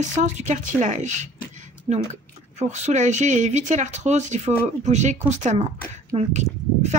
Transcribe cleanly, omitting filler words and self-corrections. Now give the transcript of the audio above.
Du cartilage. Donc, pour soulager et éviter l'arthrose, il faut bouger constamment. Donc, faire